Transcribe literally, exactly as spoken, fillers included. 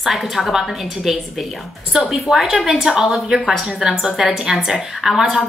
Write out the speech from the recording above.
so I could talk about them in today's video. So before I jump into all of your questions that I'm so excited to answer, I wanna talk